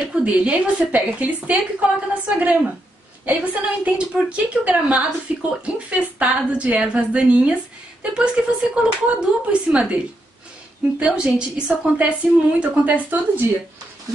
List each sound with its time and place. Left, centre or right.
0.1 s a woman's voice: centre
11.0 s a woman's voice: centre